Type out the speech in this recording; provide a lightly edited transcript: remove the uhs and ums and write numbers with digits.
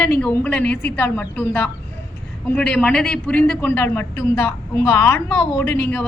நீங்கள் உங்களை நேசித்தால் மட்டும்தான், உங்களுடைய மனதை புரிந்து கொண்டால் மட்டும்தான், உங்கள் ஆன்மாவோடு நீங்கள்.